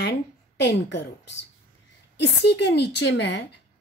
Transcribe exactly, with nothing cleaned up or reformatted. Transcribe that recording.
And ten crore. इसी के नीचे मैं।